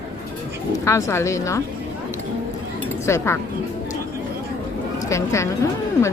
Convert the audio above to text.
ข้าวสาลีเนาะใส่ผัก แข็งๆเหมือน